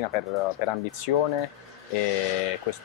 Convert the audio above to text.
Per ambizione, e questo.